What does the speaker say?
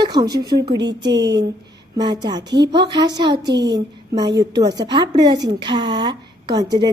ของชุมชนกุฎีจีน มาจากที่พ่อค้าชาวจีนมาหยุดตรวจสภาพเรือสินค้า ก่อนจะเดิน